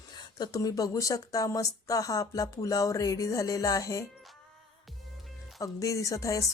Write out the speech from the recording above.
तर तुम्ही बघू शकता, मस्त हा आपला पुलाव रेडी झालेला आहे. अगदी दिसत आहे.